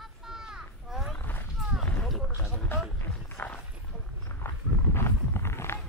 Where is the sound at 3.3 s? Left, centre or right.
Left.